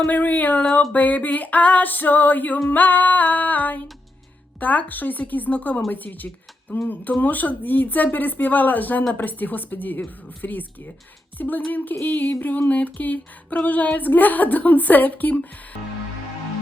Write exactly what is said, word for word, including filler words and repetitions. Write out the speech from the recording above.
Me real love, baby, I show you mine. Так, щось якийсь знайомий мотивчик. Тому, тому що і це переспівала Жанна, прости господи, Фріскі. Все блондинки и брюнетки провожают взглядом цепким.